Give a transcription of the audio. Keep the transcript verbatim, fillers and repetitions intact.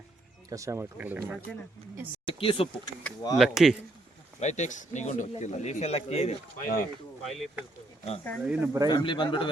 ಕಷಾಯ ಮಾಡ್ಕೊಂಡು. ಲಕ್ಕಿ ಸೊಪ್ಪು. ಲಕ್ಕಿ. ವೈಟೆಕ್ಸ್ ನಿಗುಂಡು. ಫ್ಯಾಮಿಲಿ ಬಂದ್ಬಿಟ್ಟು.